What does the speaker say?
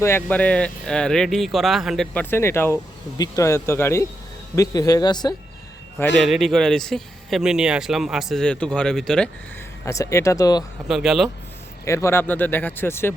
তো একবারে রেডি করা 100%, এটাও বিক্রয়ত গাড়ি, বিক্রি হয়ে গেছে। ভাইরে রেডি করে দিছি, এমনি নিয়ে আসলাম, আসছে যেহেতু ঘরের ভিতরে। আচ্ছা, এটা তো আপনার গেল। এরপরে আপনাদের দেখাচ্ছি হচ্ছে।